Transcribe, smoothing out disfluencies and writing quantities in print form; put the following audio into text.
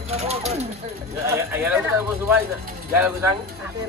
A ella le gusta con su vaina. Ya le gustan.